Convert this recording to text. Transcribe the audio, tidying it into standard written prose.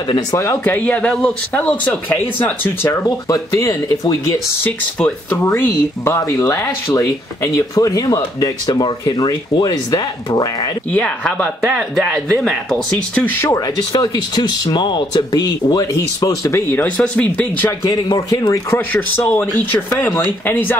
It's like, okay, yeah, that looks okay. It's not too terrible. But then if we get 6'3" Bobby Lashley and you put him up next to Mark Henry, what is that, Brad? Yeah, how about that? Them apples. He's too short. I just feel like he's too small to be what he's supposed to be. You know, he's supposed to be big, gigantic Mark Henry, crush your soul and eat your family, and he's